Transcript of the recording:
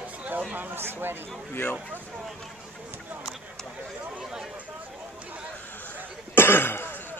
Go home sweaty. Yep.